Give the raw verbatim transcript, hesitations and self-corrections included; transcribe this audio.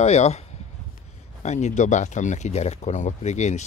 Ja, mennyit dobáltam neki gyerekkoromban, pedig én is.